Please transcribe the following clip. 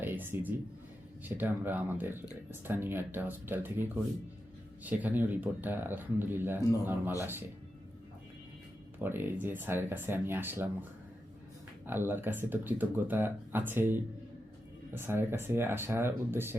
ECG, সেটা আমরা আমাদের স্থানীয় একটা হসপিটাল থেকেই করি। সেখানেও রিপোর্টটা আলহামদুলিল্লাহ নর্মাল আসে। পরে এই যে স্যারের কাছে আমি আসলাম, আল্লাহর কাছে তো কৃতজ্ঞতা আছেই, স্যারের কাছে আসার উদ্দেশ্যে।